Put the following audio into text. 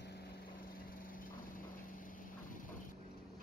(no speech)